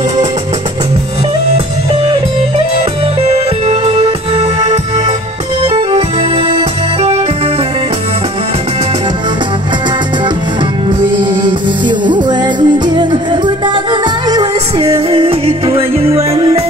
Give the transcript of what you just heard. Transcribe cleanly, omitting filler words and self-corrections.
为着环境，不当来完成一段永远。